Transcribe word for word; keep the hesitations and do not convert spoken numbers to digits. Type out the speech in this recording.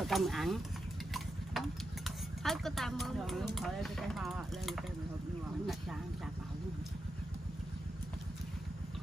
Tao ăn.ហើយក៏តាមមើល ហើយទៅកេះមកលេងកេះមកហូបញ៉ាំ ចាចាបៅ។